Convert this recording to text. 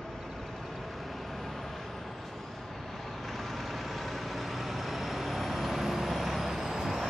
(no speech)